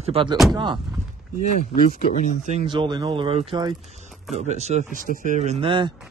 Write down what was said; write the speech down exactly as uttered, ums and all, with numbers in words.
A bad little car. Yeah, roof guttering and things, all in all are okay. A little bit of surface stuff here and there.